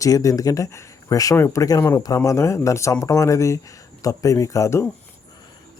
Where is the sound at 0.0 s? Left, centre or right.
Left.